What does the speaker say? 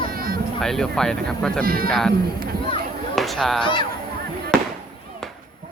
ไหลเรือไฟนะครับ ก็จะมีการ บูชา